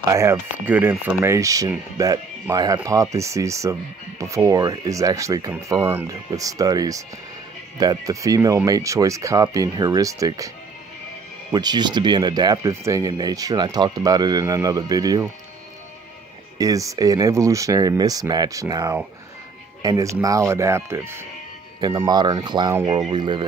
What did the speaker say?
I have good information that my hypothesis of before is actually confirmed with studies that the female mate choice copying heuristic, which used to be an adaptive thing in nature, and I talked about it in another video, is an evolutionary mismatch now and is maladaptive in the modern clown world we live in.